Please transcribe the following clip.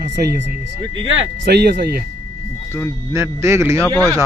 सही है, सही है, ठीक है, सही है, सही है। तुमने देख लिया।